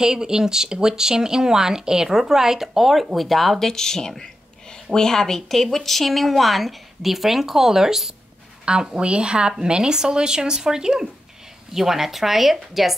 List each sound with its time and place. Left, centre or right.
0.0 s speech: centre
3.5 s a woman's voice: centre